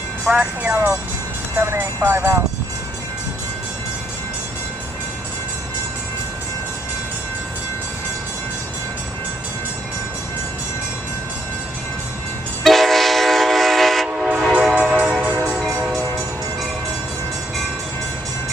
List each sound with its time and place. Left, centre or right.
0.2 s speech: centre
2.0 s speech: right
12.6 s train: centre
14.0 s train: centre
15.6 s train: centre